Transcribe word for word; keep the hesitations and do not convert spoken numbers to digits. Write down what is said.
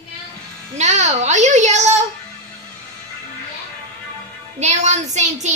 No. Are you yellow? Yeah. Then we're on the same team.